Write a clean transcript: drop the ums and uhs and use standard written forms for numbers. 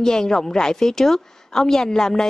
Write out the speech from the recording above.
Gian rộng rãi phía trước, ông dành làm nơi.